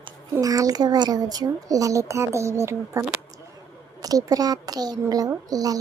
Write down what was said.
నాలుగవ రోజు లలితాదేవి రూపం. త్రిపురాత్రయంలో.